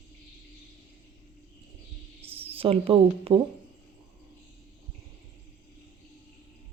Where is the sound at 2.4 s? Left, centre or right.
Right.